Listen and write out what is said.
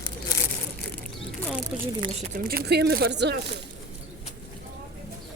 No, podzielimy się tym. Dziękujemy bardzo.